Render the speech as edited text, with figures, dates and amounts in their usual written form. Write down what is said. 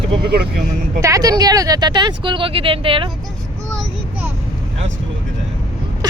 ಪಪ್ಪಿ ಕೊಡಕ್ಕೆ ಒಂದೊಂದು. ತಾತನ್ಗೆ ಹೇಳು, ತಾತ ಸ್ಕೂಲ್ಗೆ ಹೋಗಿದೆ ಅಂತ ಹೇಳು. ಯಾವ ಸ್ಕೂಲ್ ಹೋಗಿದ್ದೆ?